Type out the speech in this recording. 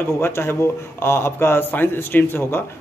होगा, चाहे वो आपका साइंस स्ट्रीम से होगा।